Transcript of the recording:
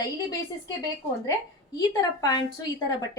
Daily ಬೇಸಿಸ್ಗೆ ಬೇಕು ಅಂದ್ರೆ ಈ ತರ ಪ್ಯಾಂಟ್ಸು, ಈ ತರ ಬಟ್ಟೆ.